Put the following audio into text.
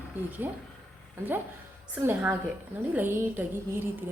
ಹೀಗೆ ಅಂದರೆ ಸುಮ್ಮನೆ ಹಾಗೆ ನೋಡಿ, ಲೈಟಾಗಿ ಈ ರೀತಿ.